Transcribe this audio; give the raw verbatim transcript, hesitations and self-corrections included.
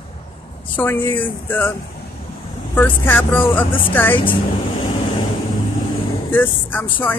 Showing you the first capital of the state. This I'm showing.